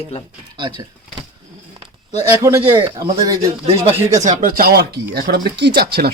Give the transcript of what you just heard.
দেখলাম। আচ্ছা, তো এখন এই যে আমাদের এই যে দেশবাসীর কাছে আপনার চাওয়ার কি, এখন আপনি কি চাচ্ছেন?